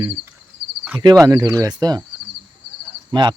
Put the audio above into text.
इकडे बांधून ठेवलेलं असतं मग.